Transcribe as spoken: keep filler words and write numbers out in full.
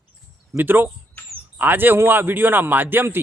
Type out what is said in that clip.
મિત્રો, આજે હું આ વિડીયોના માધ્યમથી.